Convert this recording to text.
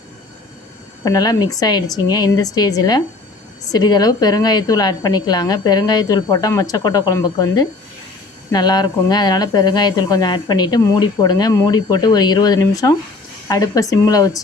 இப்போ நல்லா மிக்ஸ் ஆகிடுச்சிங்க. இந்த ஸ்டேஜில் சிறிதளவு பெருங்காயத்தூள் ஆட் பண்ணிக்கலாங்க. பெருங்காயத்தூள் போட்டால் மொச்சக்கொட்டை குழம்புக்கு வந்து நல்லாயிருக்குங்க. அதனால் பெருங்காயத்தூள் கொஞ்சம் ஆட் பண்ணிவிட்டு மூடி போடுங்க. மூடி போட்டு ஒரு 20 நிமிஷம் அடுப்பை சிம்மில் வச்சு.